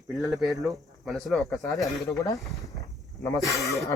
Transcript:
పిల్లల పేర్లు మనసులో ఒక్కసారి అందరూ కూడా.